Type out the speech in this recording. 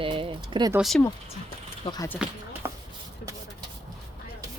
그래, 너 심어. 자, 너 가자.